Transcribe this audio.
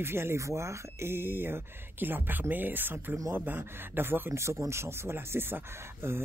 Vient les voir et qui leur permet simplement d'avoir une seconde chance. Voilà, c'est ça.